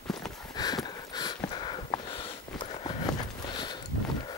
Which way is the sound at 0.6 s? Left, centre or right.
Centre.